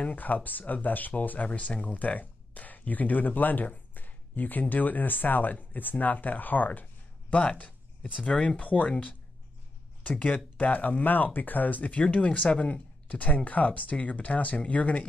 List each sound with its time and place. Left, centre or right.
0.0 s speech: left